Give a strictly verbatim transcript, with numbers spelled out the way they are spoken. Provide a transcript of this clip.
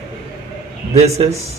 This is.